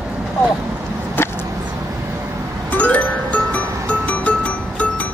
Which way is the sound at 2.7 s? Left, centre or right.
Left.